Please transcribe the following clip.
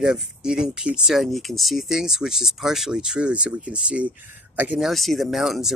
Of eating pizza and you can see things, which is partially true. So we can see, I can now see the mountains.